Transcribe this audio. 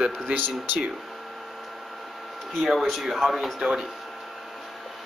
Position 2. Here I will show you how to install it.